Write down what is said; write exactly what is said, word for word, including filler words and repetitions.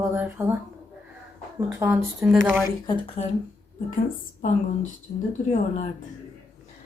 Havalar falan. Mutfağın üstünde de var yıkadıklarım. Bakın, bangonun üstünde duruyorlardı.